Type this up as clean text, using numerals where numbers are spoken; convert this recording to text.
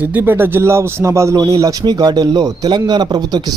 సిద్దిపేట జిల్లా హుస్నాబాద్లోని లక్ష్మీ గార్డెన్లో తెలంగాణ ప్రభుత్వ.